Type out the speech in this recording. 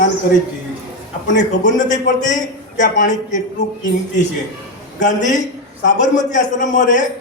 કરી જ જઈએ છીએ. આપણને ખબર નથી પડતી કે આ પાણી કેટલું કિંમતી છે. ગાંધી સાબરમતી આશ્રમમાં રહે.